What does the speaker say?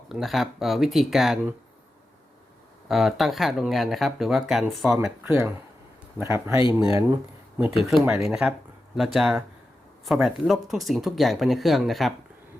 นะครับวิธีการ ตั้งค่าโรงงานนะครับ หรือว่าการ format เครื่อง นะครับ ให้เหมือนมือถือเครื่องใหม่เลยนะครับ เราจะ format ลบทุกสิ่งทุกอย่างไปในเครื่องนะครับ